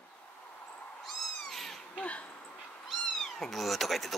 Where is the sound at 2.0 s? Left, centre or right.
Left.